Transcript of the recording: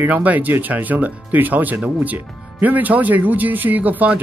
也让外界产生了对朝鲜的误解，认为朝鲜如今是一个发展。